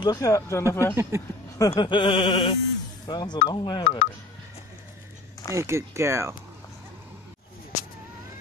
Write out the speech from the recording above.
Look up, Jennifer. Sounds a long way away. Hey, good girl.